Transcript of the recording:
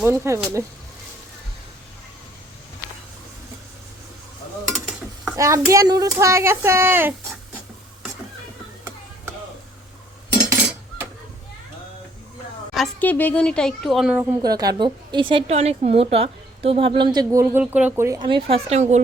বোন খাই বলে। আবদিয়া নুডলস হয়ে গেছে। আজকে বেগুনিটা একটু অন্যরকম করে কাটবো। এই সাইডটা অনেক মোটা, তো ভাবলাম যে গোল গোল করে করি। আমি ফার্স্ট টাইম গোল।